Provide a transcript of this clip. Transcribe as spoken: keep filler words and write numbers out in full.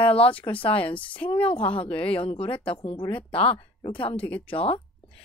Biological science, 생명과학을 연구를 했다, 공부를 했다. 이렇게 하면 되겠죠.